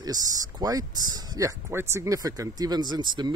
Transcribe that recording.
Is quite significant, even since the